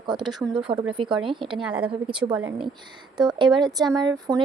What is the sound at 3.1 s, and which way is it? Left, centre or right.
Speech, centre.